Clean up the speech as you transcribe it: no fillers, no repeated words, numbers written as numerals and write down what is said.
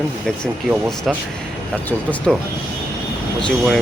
দেখছেন কি অবস্থা, কাজ চলতেছে তো প্রচুর।